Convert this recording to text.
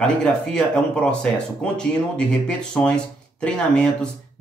Caligrafia é um processo contínuo de repetições, treinamentos,